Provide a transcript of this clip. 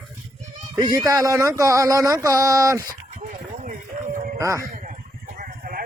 พี่ชีต้ารอน้องก่อนรอน้องก่อน อ่ะ